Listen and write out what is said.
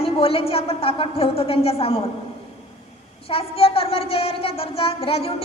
आणि बोलण्याची आपण ताकद ठेवतो त्यांच्यासमोर. शासकीय कर्मचाऱ्याचा दर्जा, ग्रॅज्युएटी.